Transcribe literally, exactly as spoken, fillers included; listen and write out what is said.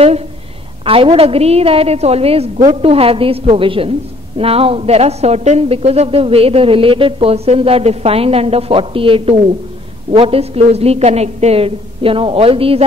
I would agree that it's always good to have these provisions. Now, there are certain, because of the way the related persons are defined under forty A two, what is closely connected, you know, all these are.